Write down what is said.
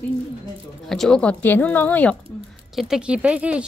Chỗ có tiền nó nó rồi. Chỉ tới khi bé thì.